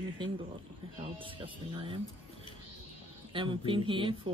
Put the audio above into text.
Anything, but look at how disgusting I am. And we've been here for.